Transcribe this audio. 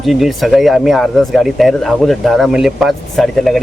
जी नीट सकाळी आम्ही अर्धा तास गाडी तयार अगोदर दादा म्हणले 5, 4:30ला गाडी.